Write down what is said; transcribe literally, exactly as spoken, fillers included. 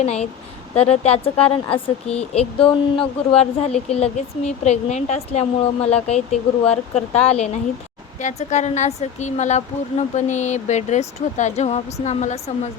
नाहीत. तर त्याचं कारण असं की एक दोन गुरुवार झाले की लगेच मी प्रेग्नेंट असल्यामुळं मला काही ते गुरुवार करता आले नाहीत. त्याचं कारण असं की मला पूर्णपणे बेडरेस्ट होता. जेव्हापासून आम्हाला समजलं.